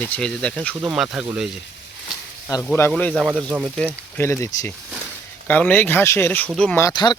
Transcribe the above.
নিচ্ছি। এই যে দেখেন শুধু মাথাগুলো, এই যে, আর গোড়াগুলো এই যে আমাদের জমিতে ফেলে দিচ্ছি, কারণ এই ঘাসের শুধু মাথার।